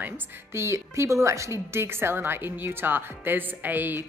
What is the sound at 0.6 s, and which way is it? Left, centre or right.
A woman's voice, right.